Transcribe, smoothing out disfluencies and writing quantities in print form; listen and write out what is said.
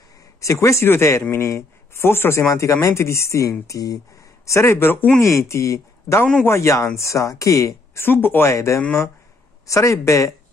Se questi due termini fossero semanticamente distinti, sarebbero uniti da un'uguaglianza che, sub oedem, sarebbe